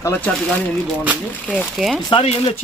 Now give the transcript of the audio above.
Colour chart కానీ అన్ని బాగుంది. ఓకే ఓకే ఈసారి ఏం లేదు.